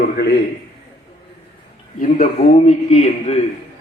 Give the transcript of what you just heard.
அவர்களே, இந்த பூமிக்கு என்று